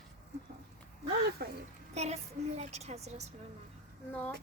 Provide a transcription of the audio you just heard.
Aha. No ale fajnie. Teraz mleczka z Rossmanna. No.